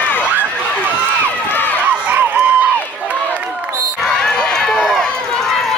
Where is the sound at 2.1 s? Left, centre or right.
Right.